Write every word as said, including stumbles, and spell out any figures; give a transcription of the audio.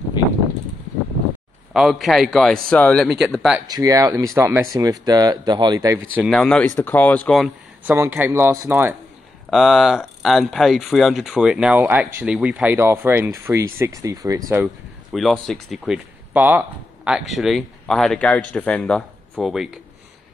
Okay guys, so let me get the battery out. Let me start messing with the, the Harley Davidson. Now notice the car has gone. Someone came last night uh, and paid three hundred for it. Now actually we paid our friend three sixty for it, so we lost sixty quid. But actually I had a garage defender for a week.